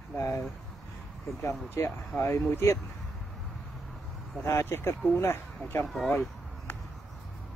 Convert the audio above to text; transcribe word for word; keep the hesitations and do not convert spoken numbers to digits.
ដែលខ្ញុំចង់បញ្ជាក់។ ហើយមួយទៀតគាត់ថាចេះគិតគូរណាស់ហើយចង់ក្រោយ។